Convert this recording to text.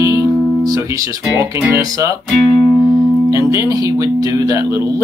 So he's just walking this up, and then he would do that little